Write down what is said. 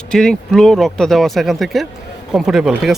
Steering flow রকটা দেওয়া আছে এখান থেকে, কমফোর্টেবল, ঠিক আছে।